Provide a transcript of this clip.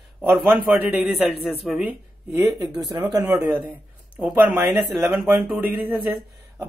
और 140 degree Celsius पे भी ये एक दूसरे में कन्वर्ट हो जाते हैं। ऊपर -11.2 डिग्री सेल्सियस। अब।